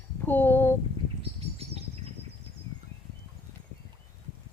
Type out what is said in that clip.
ผูก